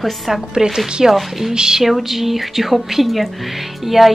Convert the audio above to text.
Com esse saco preto aqui, ó, e encheu de roupinha. E aí